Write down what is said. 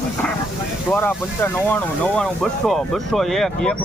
ચોરા 95, 99, 99, 200, 201, 1.